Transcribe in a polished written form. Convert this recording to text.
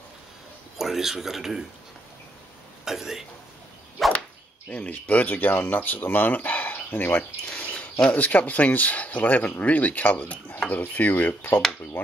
What it is we've got to do over there. And these birds are going nuts at the moment. Anyway, there's a couple of things that I haven't really covered that a few are probably wondering.